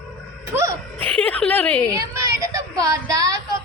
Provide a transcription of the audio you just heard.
কি হলো রে? এটা তো বাঁধাকপি।